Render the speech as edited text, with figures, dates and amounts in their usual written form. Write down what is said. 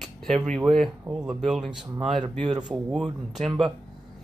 Everywhere, all the buildings are made of beautiful wood and timber.